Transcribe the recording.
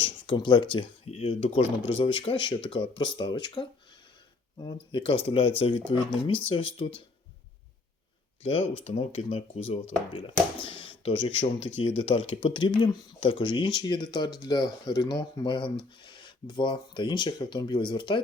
В комплекті до кожного бризовичка ще така от проставочка, от, яка вставляється у відповідне місце ось тут для установки на кузов автомобіля. Тож, якщо вам такі детальки потрібні, також і інші є деталі для Renault Megane 2 та інших автомобілів, звертайтеся.